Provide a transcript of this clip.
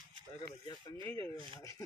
तो भैया संग ही जाइए हमारे।